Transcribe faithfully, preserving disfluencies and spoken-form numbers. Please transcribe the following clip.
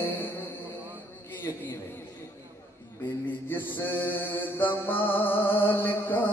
की यकीन है? बेली जिस दा मालिका।